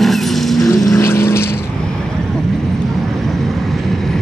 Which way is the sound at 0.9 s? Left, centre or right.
Left.